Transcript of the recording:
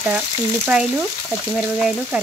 ఉల్లిపాయలు, పచ్చిమిరపకాయలు,